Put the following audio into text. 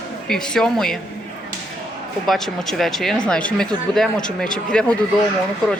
6:30. Побачимо, чи вечір. Я не знаю, чи ми тут будемо, чи підемо додому. Ну, коротше.